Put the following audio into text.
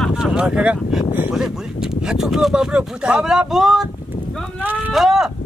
કાકા બોલે બોલે. આ ચુકલો બાબરો ભૂત. બાબરા ભૂત. હા.